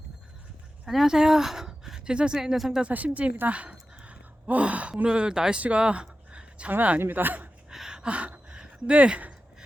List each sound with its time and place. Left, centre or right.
0.9 s speech: centre
2.4 s speech: centre
2.8 s speech: right
4.0 s gasp: right
5.0 s speech: centre
5.5 s a sound: right
6.7 s a man's voice: right
7.7 s a sound: centre